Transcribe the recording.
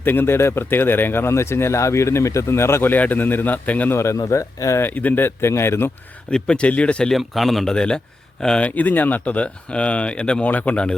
തെങ്ങിൻ തൈയുടെ പ്രത്യേകത അറിയാം. കാരണം എന്ന് വെച്ച് കഴിഞ്ഞാൽ ആ വീടിന് മുറ്റത്ത് നിറ കൊലയായിട്ട് നിന്നിരുന്ന തെങ്ങെന്ന് പറയുന്നത് ഇതിന്റെ തെങ്ങായിരുന്നു. അതിപ്പം ചെല്ലിയുടെ ശല്യം കാണുന്നുണ്ട്. അതേലെ ഇത് ഞാൻ നട്ടത് എന്റെ മോളെ കൊണ്ടാണിത്.